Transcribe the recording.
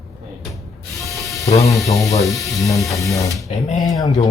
네. 그런 경우가 있는 반면 애매한 경우.